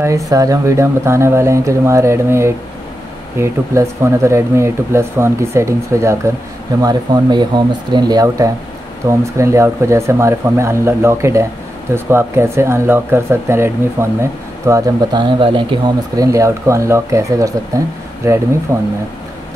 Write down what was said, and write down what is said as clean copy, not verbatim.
Guys आज हम video में बताने वाले हैं कि जो हमारा Redmi A2 Plus phone है, तो Redmi A2 Plus phone की सेटिंग्स पे जाकर जो हमारे फ़ोन में ये home screen layout है, तो home screen layout को जैसे हमारे फ़ोन में अनलॉकेड है तो इसको आप कैसे अनलॉक कर सकते हैं Redmi phone में। तो आज हम बताने वाले हैं कि home screen layout को अनलॉक कैसे कर सकते हैं Redmi phone में।